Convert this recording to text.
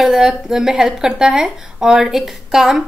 में हेल्प करता है और एक काम।